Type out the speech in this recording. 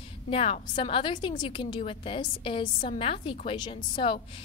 Now, some other things you can do with this is some math equations. So